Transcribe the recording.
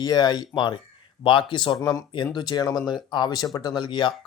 ആയി മാറി. ബാക്കി സ്വർണം എന്തു ചെയ്യണമെന്ന് ആവശ്യപ്പെട്ട് നൽകിയ.